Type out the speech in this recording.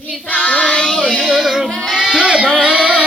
Вітаєм тебе!